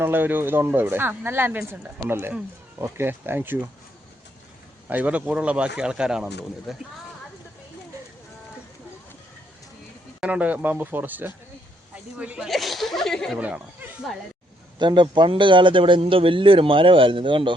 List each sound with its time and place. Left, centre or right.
0.0 s speech: right
4.9 s speech: centre
10.2 s speech: centre
12.1 s speech: centre
12.5 s speech: centre
13.4 s speech: centre
14.8 s a man's voice: right